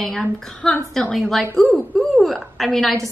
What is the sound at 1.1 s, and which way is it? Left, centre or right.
A woman's voice, centre.